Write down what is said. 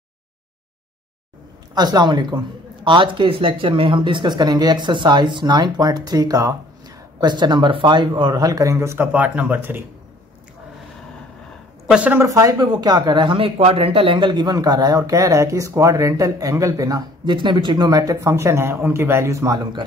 अस्सलाम वालेकुम। आज के इस लेक्चर में हम डिस्कस करेंगे एक्सरसाइज 9.3 का क्वेश्चन नंबर 5 और हल करेंगे उसका part number 3। Question number 5 पे वो क्या कर रहा है, हमें एक quadrantal angle given कर रहा है और कह रहा है कि इस क्वाड्रेंटल एंगल पे ना जितने भी ट्रिग्नोमेट्रिक फंक्शन हैं उनकी वैल्यूज मालूम करें।